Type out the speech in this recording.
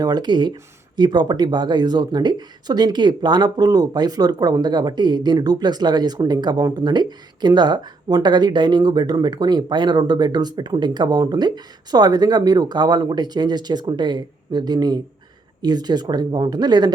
వాళ్ళకి ఈ ప్రాపర్టీ బాగా యూజ్ అవుతుందండి. సో దీనికి ప్లాన్ అప్రూవల్ పై ఫ్లోర్ కూడా ఉంది కాబట్టి దీన్ని డూప్లెక్స్ లాగా చేసుకుంటే ఇంకా బాగుంటుందండి. కింద వంటగది, డైనింగ్, బెడ్రూమ్ పెట్టుకొని పైన 2 బెడ్రూమ్స్ పెట్టుకుంటే ఇంకా బాగుంటుంది. సో ఆ విధంగా మీరు కావాలనుకుంటే చేంజెస్ చేసుకుంటే మీరు దీన్ని యూజ్ చేసుకోవడానికి బాగుంటుంది. లేదంటే.